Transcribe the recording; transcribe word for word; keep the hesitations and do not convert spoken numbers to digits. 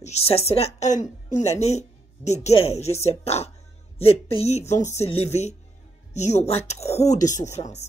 Ça sera un, une année de guerre, je ne sais pas. Les pays vont se lever. Il y aura trop de souffrance.